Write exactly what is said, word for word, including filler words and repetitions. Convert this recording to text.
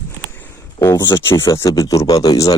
Olduqca keyfiyyətli bir turbadır.